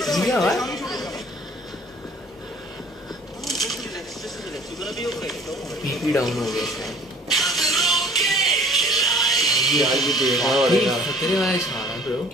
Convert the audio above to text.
ये क्या हुआ? बीपी डाउन हो गया शायद। यार ये देखना पड़ेगा। खतरे वाला इशारा ब्रो।